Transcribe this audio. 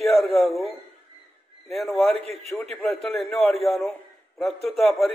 కేటీఆర్ గారు, నేను వారికి సూటి ప్రశ్నలు ఎన్నో అడిగాను. ప్రస్తుత.